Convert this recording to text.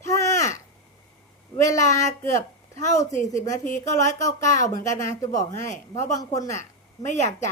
ถ้า เวลาเกือบเท่า40นาทีก็199เหมือนกันนะจะบอกให้ เพราะบางคนอะไม่อยากจ่าย